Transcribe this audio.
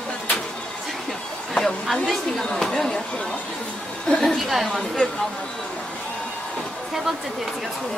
안 되시면 몇 명이야, 인기가요 완전. 세 번째 돼지가.